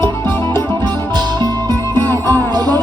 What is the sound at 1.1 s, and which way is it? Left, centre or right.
Music, right.